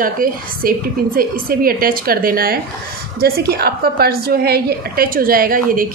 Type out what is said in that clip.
जाके safety pin से इसे भी अटैच कर देना है। जैसे कि आपका पर्स जो है ये अटैच हो जाएगा। ये देखिए।